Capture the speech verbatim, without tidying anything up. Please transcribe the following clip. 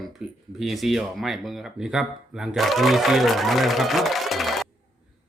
พีซีออกไม่เบิ่งครับนี่ครับ หลังจากพีซีออกมาแล้วครับเนาะ